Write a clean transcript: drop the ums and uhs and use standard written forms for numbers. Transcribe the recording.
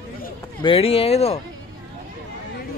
भेड़ी है ये तो।